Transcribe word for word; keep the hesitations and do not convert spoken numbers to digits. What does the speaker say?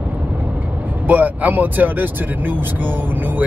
But I'm gonna tell this to the new school, new